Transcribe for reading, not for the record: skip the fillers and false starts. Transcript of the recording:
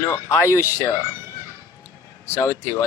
આયુષ્ય સૌથી.